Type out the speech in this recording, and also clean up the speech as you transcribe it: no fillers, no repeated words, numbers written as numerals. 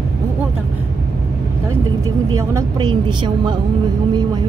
Oo, tapos hindi ako nag-pray, hindi siya humiwa.